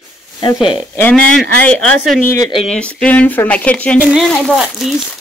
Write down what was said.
Okay, and then I also needed a new spoon for my kitchen. And then I bought these.